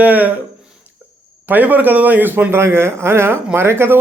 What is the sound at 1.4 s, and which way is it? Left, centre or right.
A man's voice, right.